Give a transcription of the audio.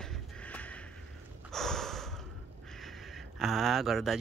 Ah, agora dá.